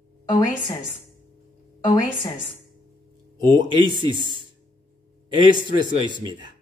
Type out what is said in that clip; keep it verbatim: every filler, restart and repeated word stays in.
Oasis, oasis. Oasis. 에 스트레스가 있습니다.